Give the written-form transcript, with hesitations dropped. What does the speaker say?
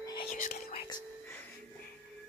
Hey, you scallywags.